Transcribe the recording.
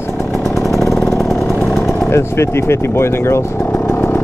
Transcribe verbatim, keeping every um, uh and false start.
It's fifty fifty, boys and girls.